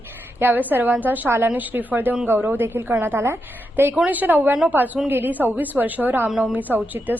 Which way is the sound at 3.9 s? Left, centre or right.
Right.